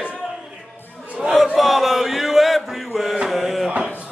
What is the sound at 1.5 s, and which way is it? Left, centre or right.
Chant, centre.